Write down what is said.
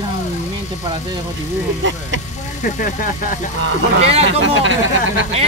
Mente para hacer esos dibujos. Porque era como.